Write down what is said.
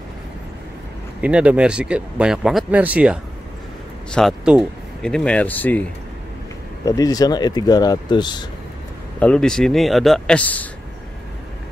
Ini ada Mercy, kayak banyak banget Mercy ya. Satu, ini Mercy. Tadi di sana E300. Lalu di sini ada S.